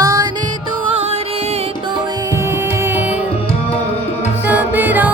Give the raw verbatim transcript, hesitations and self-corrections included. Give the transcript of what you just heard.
دوارے توئے۔ سب۔